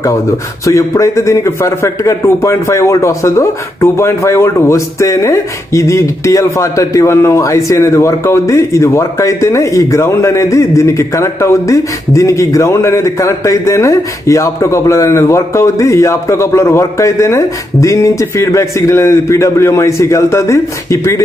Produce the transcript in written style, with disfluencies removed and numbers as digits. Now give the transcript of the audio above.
అవ్వదు. సో ఎప్పుడైతే దీనికి పర్ఫెక్ట్ గా 2.5 వోల్ట్ వస్తుందో, 2.5 వోల్ట్ వస్తేనే ఇది TL431 IC అనేది వర్క్ అవుద్ది. ఇది వర్క్ అయితేనే ఈ గ్రౌండ్ అనేది దీనికి కనెక్ట్ అవుద్ది. దీనికి గ్రౌండ్ అనేది కనెక్ట్ అయితేనే ఈ ఆప్టోకప్లర్ అనేది వర్క్ అవుద్ది. ఈ ఆప్టోకప్లర్ వర్క్ అయితేనే దీని నుంచి ఫీడ్బ్యాక్ సిగ్నల్ అనేది PWM ICకి వెళ్తుంది. ఈ